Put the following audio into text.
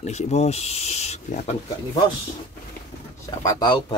Ini sih bos, kelihatan gak ini bos? Siapa tahu.